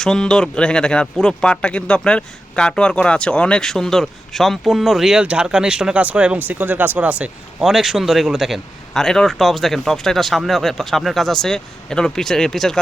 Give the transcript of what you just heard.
সুন্দর লেহেঙ্গা দেখেন, আর পুরো পাটটা কিন্তু আপনার কাটোয়ার করা আছে, অনেক সুন্দর, সম্পূর্ণ রিয়েল ঝাড়খান্ড স্টোনের কাজ করা এবং সিকোয়েন্সের কাজ করা আছে, অনেক সুন্দর এগুলো দেখেন। আর এটা হলো টপস দেখেন, টপসটা এটা সামনের কাজ আছে, এটা হলো পিছের কাজ।